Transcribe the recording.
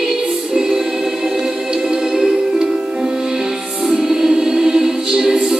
Свет.